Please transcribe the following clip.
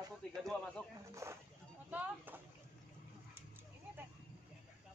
132 masuk. Foto. Ini teh.